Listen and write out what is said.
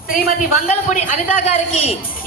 శ్రీమతి వంగలపూడి అనితా గారికి.